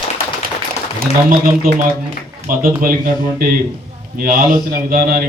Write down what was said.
ఒక నమ్మకంతో మాకు మద్దతు పలికినటువంటి మీ ఆలోచన విధానానికి.